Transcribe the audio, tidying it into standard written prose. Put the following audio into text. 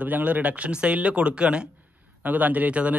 ഇതിപ്പോൾ ഞങ്ങൾ റിഡക്ഷൻ സെയിലിൽ കൊടുക്കുകയാണ്. നമുക്ക് 5 ലക്ഷത്തിന്.